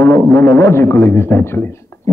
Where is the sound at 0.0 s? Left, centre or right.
Left.